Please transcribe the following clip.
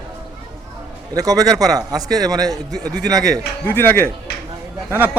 এটা কবেকার পাড়া? আজকে মানে 2 দিন আগে, 2 দিন আগে। না না।